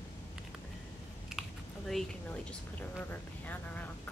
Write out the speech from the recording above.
Although you can really just put a rubber band around.